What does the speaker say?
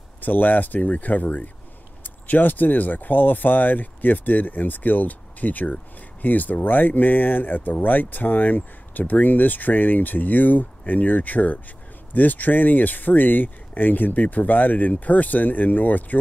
to lasting recovery. Justin is a qualified, gifted, and skilled teacher. He's the right man at the right time to bring this training to you and your church. This training is free and can be provided in person in North Georgia.